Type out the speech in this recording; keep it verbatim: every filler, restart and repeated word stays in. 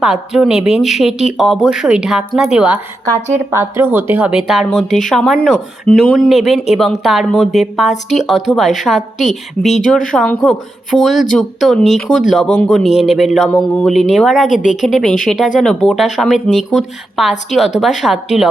পাত্র নেবেন সেটি অবশ্যই ঢাকনা দেওয়া কাচের পাত্র হতে হবে। তার মধ্যে সামান্য নুন নেবেন এবং তার মধ্যে পাঁচটি অথবা সাতটি বিজোড় সংখ্যক ফুলযুক্ত নিখুঁত লবঙ্গ নিয়ে নেবেন। লবঙ্গগুলি নেওয়ার আগে দেখে নেবেন সেটা যেন বোটা সমেত নিখুঁত পাঁচটি অথবা সাতটি।